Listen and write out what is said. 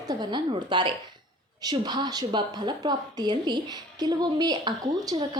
ನೋಡ್ತಾರೆ. ಶುಭಾಶುಭ ಫಲಪ್ರಾಪ್ತಿಯಲ್ಲಿ ಕೆಲವೊಮ್ಮೆ ಅಗೋಚರ.